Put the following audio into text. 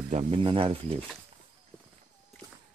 الدم، بدنا نعرف ليش.